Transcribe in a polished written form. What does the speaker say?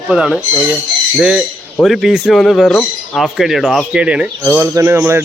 30ആണ്. നോക്കിയേ, ഇത് ഒരു പീസിന് വന്ന് വെറും ഹാഫ് KD കേട്ടോ, ഹാഫ് KD ആണ്. അതുപോലെ തന്നെ നമ്മളെ.